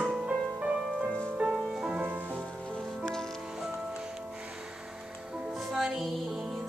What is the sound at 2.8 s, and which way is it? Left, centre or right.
Music, centre.